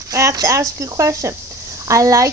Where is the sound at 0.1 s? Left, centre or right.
Right.